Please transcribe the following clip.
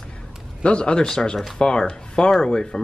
Those other stars are far, far away from